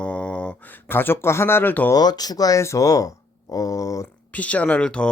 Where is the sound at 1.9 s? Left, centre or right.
Left.